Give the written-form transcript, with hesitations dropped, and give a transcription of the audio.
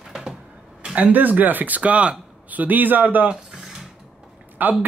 And this graphics card. So these are the upgrades.